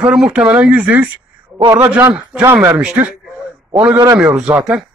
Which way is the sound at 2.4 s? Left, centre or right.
Right.